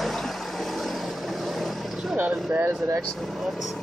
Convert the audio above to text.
It's really not as bad as it actually looks.